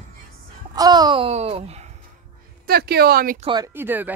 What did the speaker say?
Ó, tök jó, amikor időbe.